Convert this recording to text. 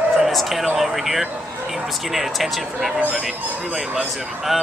From his kennel over here, he was getting attention from everybody. Everybody loves him.